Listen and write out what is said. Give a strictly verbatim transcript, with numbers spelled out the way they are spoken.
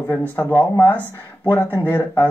Governo estadual, mas por atender